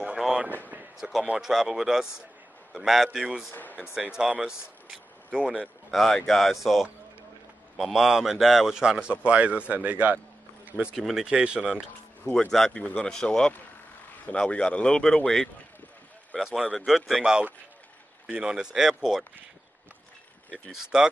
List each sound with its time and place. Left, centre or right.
0.2 s a man's voice: centre
3.5 s speech: left
4.1 s a man's voice: centre
4.8 s a sound: centre
5.9 s a man's voice: centre
11.0 s a man's voice: centre
11.2 s a man's voice: centre
12.3 s speech: centre
16.3 s a man's voice: centre
20.7 s a man's voice: centre